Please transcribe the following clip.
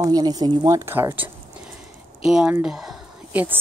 Anything you want cart. And it's